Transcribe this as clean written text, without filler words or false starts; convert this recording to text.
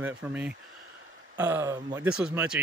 That for me. Like this was much